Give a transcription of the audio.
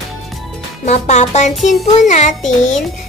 Mapapansin po natin